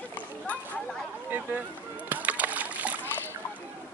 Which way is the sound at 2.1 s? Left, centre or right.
Centre.